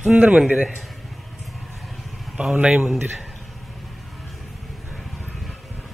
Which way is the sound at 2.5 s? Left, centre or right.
Right.